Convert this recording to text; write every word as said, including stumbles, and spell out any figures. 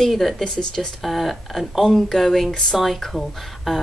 That this is just a, an ongoing cycle. Uh,